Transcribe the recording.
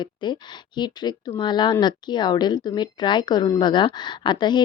ते ही ट्रिक तुम्हाला नक्की आवडेल, तुम्ही ट्राय करून बघा. आता हे.